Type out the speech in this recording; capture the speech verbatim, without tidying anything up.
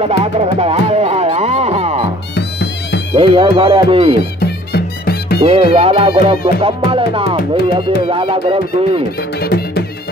ये ज़्यादा ग्रुप मुकम्मल इनाम, ये ज़्यादा ग्रुप जी।